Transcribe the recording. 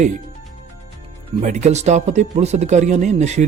میڈیکل سٹاف اتے پولیس ادھیکاریاں نے نشیڑی۔